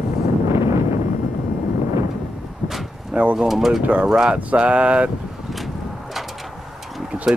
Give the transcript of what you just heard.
Now we're going to move to our right side. You can see